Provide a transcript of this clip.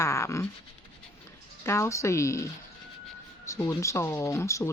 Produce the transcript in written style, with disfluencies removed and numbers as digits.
3 94 02